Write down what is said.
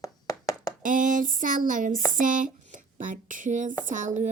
El sallarım size. Bakın sallıyorum.